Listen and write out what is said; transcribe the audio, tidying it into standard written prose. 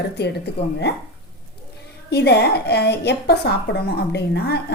வறுத்து எடுத்துக்கோங்க. இதை எப்போ சாப்பிடணும் அப்படின்னா,